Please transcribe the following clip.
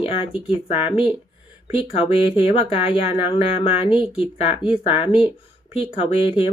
Ācikkhissāmi bhikkhave devakāyānaṃ nāmāni, kittayissāmi bhikkhave.